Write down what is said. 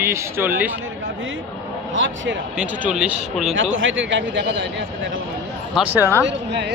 20, 40, গাভী হাট সেরা। 340 পর্যন্ত। এত হাইটের গাভী দেখা যায়নি, আজকে দেখালাম আমি। হাট সেরা না? এরকম, হ্যাঁ।